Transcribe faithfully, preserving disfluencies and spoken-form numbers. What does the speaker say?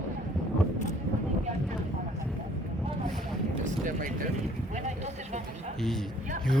이.